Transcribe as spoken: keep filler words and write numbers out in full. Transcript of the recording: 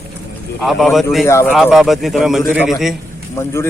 આ બાબતની મંજૂરી આવે તો. આ બાબતની તમે મંજૂરી લીધી? મંજૂરી.